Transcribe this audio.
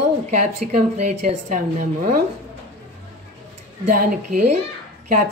Capsicum fry చేస్తూ ఉన్నాము. దానికి.